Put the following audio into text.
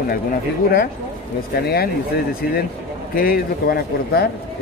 Alguna figura, lo escanean y ustedes deciden qué es lo que van a cortar.